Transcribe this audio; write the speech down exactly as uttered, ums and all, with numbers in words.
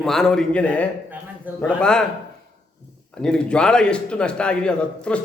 ಮಾನವರು ಹಿಂಗೇನೆ. ನೋಡಪ್ಪ, ನಿನಗೆ ಜ್ವಾಳ ಎಷ್ಟು ನಷ್ಟ ಆಗಿದೆಯೋ ಅದು ಹತ್ತರಷ್ಟು.